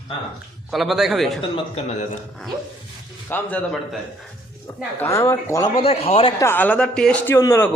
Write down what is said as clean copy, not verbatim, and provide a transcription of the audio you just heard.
কলা পাতায় খাবে? बर्तन मत करना ज्यादा, काम ज्यादा बढ़ता है। কারণ আমার কলা পাতায় খাওয়ার একটা আলাদা টেস্টই অন্যরকম।